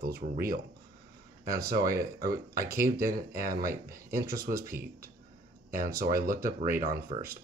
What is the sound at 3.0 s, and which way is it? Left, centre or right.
Speech, right.